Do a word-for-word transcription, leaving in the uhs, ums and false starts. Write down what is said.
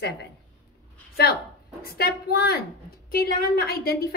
Seven. So, step one, kailangan ma-identify.